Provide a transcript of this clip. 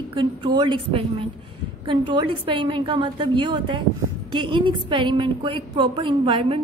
Controlled experiment. Controlled experiment का मतलब ये होता है कि इन एक्सपेरिमेंट को एक प्रॉपर इन्वायरमेंट।